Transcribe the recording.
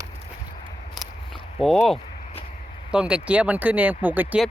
โอ้ ต้นกระเจี๊ยบมันขึ้นเองปลูกกระเจี๊ยบ